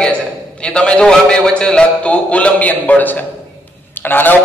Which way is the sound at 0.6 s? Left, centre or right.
Centre.